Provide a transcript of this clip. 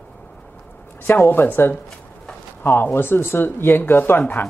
像我本身，我是严格断糖。